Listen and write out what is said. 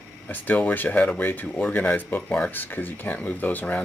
I still wish I had a way to organize bookmarks because you can't move those around.